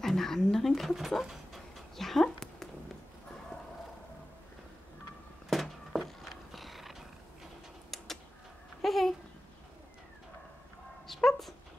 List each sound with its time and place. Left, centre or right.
0.0 s dog: centre
5.5 s a sound: centre
8.8 s babbling: centre
11.2 s dog: centre